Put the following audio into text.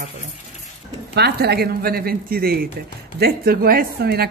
Fatela che non ve ne pentirete. Detto questo, mi raccomando.